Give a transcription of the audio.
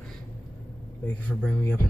Thank you for bringing me up.